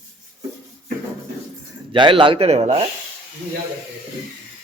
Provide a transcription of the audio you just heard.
జాయిల్ లాగుతాడు ఇవాళ.